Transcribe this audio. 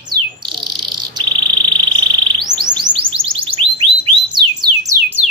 (no speech)